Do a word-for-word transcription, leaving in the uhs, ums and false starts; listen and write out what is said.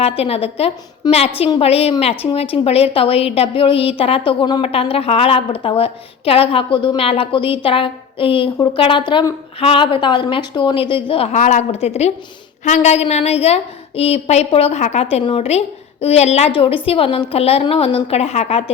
ಹಾಕತ್ತೇನೆ. ಅದಕ್ಕೆ ಮ್ಯಾಚಿಂಗ್ ಬಳೆ, matching matching ಬಳೆ ಇರ್ತಾವೆ. ಈ ಡಬ್ಬಿ ಒಳಗೆ ಈ ಥರ ತೊಗೊಳೋ ಮಟ್ಟ ಅಂದ್ರೆ ಹಾಳಾಗ್ಬಿಡ್ತಾವೆ. ಕೆಳಗೆ ಹಾಕೋದು, ಮ್ಯಾಲೆ ಹಾಕೋದು, ಈ ಥರ ಈ ಹುಡ್ಕಾಡತ್ರ ಹಾಳಾಗ್ಬಿಡ್ತಾವೆ. ಅದ್ರ ಮ್ಯಾಗ ಸ್ಟೋನ್ ಇದು ಇದು ಹಾಳಾಗ್ಬಿಡ್ತೈತೆ ರೀ. ಹಾಗಾಗಿ ನಾನೀಗ ಈ ಪೈಪ್ ಒಳಗೆ ಹಾಕಾತೇನೆ ನೋಡಿರಿ. ಇವೆಲ್ಲ ಜೋಡಿಸಿ ಒಂದೊಂದು ಕಲರ್ನ ಒಂದೊಂದು ಕಡೆ ಹಾಕಾತೇನೆ.